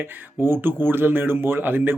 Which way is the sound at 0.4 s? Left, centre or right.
Right.